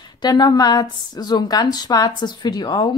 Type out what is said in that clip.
Dann nochmal so ein ganz schwarzes für die Augen.